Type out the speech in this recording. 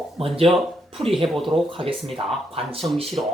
먼저 풀이해 보도록 하겠습니다. 관청시로.